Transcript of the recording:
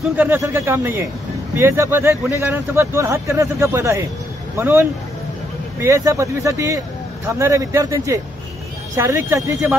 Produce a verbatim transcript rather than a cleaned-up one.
करण्यासारखं काम नाही आहे. P S I पद हे गुन्हेगारांसोबत दोन हात करण्यासारखं पद आहे. म्हणून P S I पदवीसाठी थांबणाऱ्या विद्यार्थ्यांचे शारीरिक चाचणीचे.